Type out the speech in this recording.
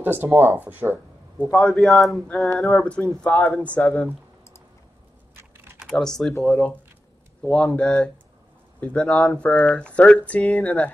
This tomorrow for sure. We'll probably be on anywhere between 5 and 7. Got to sleep a little. It's a long day. We've been on for 13 and a